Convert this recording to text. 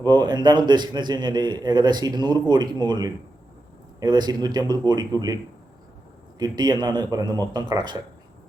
അപ്പോൾ എന്താണ് ഉദ്ദേശിക്കുന്നത് വെച്ച് കഴിഞ്ഞാൽ ഏകദേശം 200 കോടിക്ക് മുകളിൽ, ഏകദേശം 250 കോടിക്കുള്ളിൽ കിട്ടി എന്നാണ് പറയുന്നത് മൊത്തം കളക്ഷൻ.